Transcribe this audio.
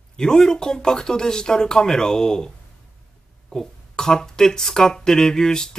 いろいろコンパクトデジタルカメラをこう買って使ってレビューし